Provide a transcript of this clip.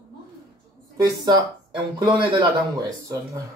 Questa è un clone della Dan Wesson.